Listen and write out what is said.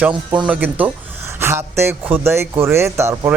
সম্পূর্ণ কিন্তু হাতে খোদাই করে তারপরে।